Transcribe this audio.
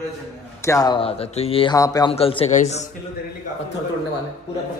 क्या बात है। तो ये यहाँ पे हम कल से गाइस पत्थर तोड़ने वाले, पूरा।